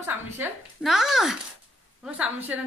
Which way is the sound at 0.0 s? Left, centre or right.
Centre.